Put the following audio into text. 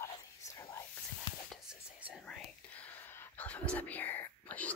A lot of these are like, see, tis the season, right? I believe it was up here was just.